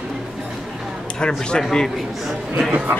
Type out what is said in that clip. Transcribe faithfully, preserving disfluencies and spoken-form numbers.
one hundred percent beef.